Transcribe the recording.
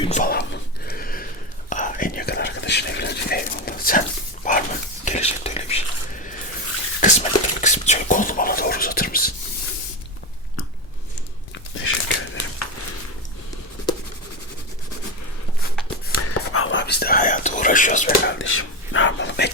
Falan mı? Aa, en yakın arkadaşın evlenecek. Eyvallah. Sen var mı gelecekte öyle bir şey? Kısmet tabii kısmet. Şöyle kolunu bana doğru uzatır mısın? Teşekkür ederim. Vallahi biz de hayata uğraşıyoruz be kardeşim. Ne yapalım?